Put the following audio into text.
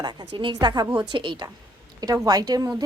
দেখাচ্ছি। নেক্সট দেখাবো হচ্ছে এইটা, এটা হোয়াইটের মধ্যে।